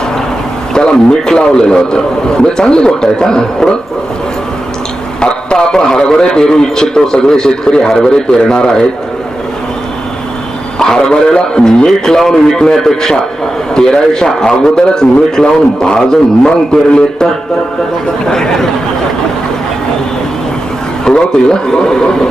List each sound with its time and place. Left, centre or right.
0.7 s a man's voice: centre
5.2 s a man's voice: centre
10.8 s a man's voice: centre
18.3 s a man's voice: centre
21.0 s a man's voice: centre